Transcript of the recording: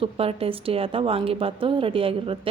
Super ಟೇಸ್ಟಿಯಾದ vangibath ರೆಡಿಯಾಗಿರುತ್ತೆ.